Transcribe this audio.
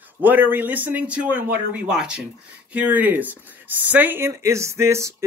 What are we listening to and what are we watching? Here it is. Satan is this.